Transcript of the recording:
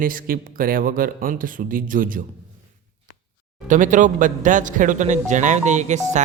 Skip કર્યા વગર અંત સુધી જોજો. તો મિત્રો, બધા જ ખેડૂતોને જણાવી દઈએ કે